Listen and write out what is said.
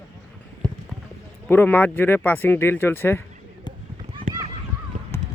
পুরো মাঠ জুড়ে পাসিং ড্রিল চলছে।